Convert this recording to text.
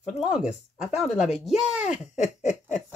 For the longest. I found it like, yeah.